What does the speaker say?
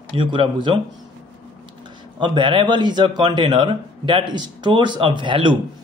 यो कुरा बुझौँ। A variable is a container that stores a value.